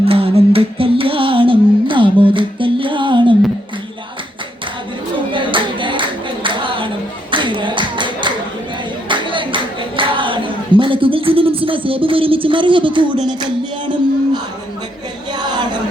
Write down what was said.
ആനന്ദ കല്യാണം, ആമോദ കല്യാണം. മലക്കുകൾ ജിന്നും സേബും ഒരുമിച്ച് മർഹബ കൂടണ കല്യാണം.